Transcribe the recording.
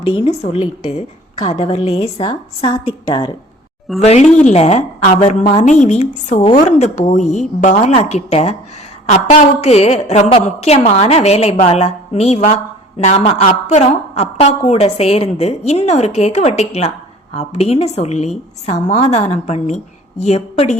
அப்படின்னு சொல்லிட்டு கதவை லேசா சாத்திக்கிட்டாரு. வெளியில அவர் மனைவி சோர்ந்து போய் பாலா கிட்ட, அப்பாவுக்கு ரொம்ப முக்கியமான வேலை பாலா, நீ வா, நாம அப்புறம் அப்பா கூட சேர்ந்து இன்னொரு கேக்கு வெட்டிக்கலாம் அப்படின்னு சொல்லி சமாதானம் பண்ணி எப்படி.